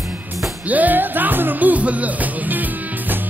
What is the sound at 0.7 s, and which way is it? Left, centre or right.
Music, right.